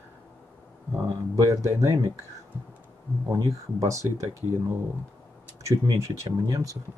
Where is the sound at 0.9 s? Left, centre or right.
Right.